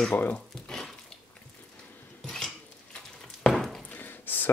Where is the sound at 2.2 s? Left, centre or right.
Centre.